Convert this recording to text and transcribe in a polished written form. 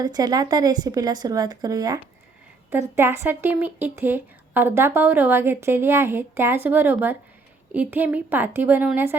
तर चला आता रेसिपीला सुरुवात करूया. तर त्यासाठी मी इथे अर्धा पाव रवा घेतलेली आहे. त्याचबरोबर इथे मी पाती बनवण्यासाठी.